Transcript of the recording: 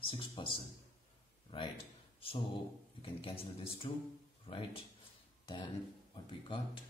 6%, right? So you can cancel this two, right? Then what we got?